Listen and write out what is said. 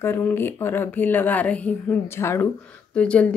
करूँगी। और अभी लगा रही हूँ झाड़ू, तो जल्दी।